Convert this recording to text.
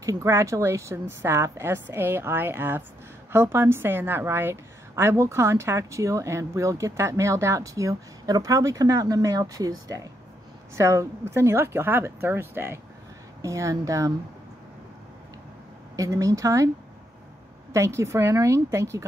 Congratulations, Saif, S-A-I-F. Hope I'm saying that right. I will contact you and we'll get that mailed out to you. It'll probably come out in the mail Tuesday. So with any luck, you'll have it Thursday. And in the meantime, thank you for entering. Thank you.